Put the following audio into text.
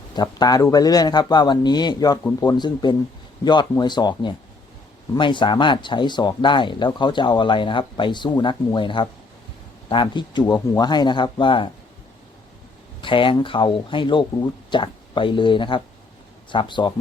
จับตาดูไปเรื่อยๆนะครับ ว่าวันนี้ยอดขุนพลซึ่งเป็นยอดมวยศอกเนี่ย ไม่สามารถใช้ศอกได้แล้วเขาจะเอาอะไรนะครับ ไปสู้นักมวยนะครับ ตามที่จั่วหัวให้นะครับว่า แทงเข่าให้โลกรู้จักไปเลยนะครับ สับศอก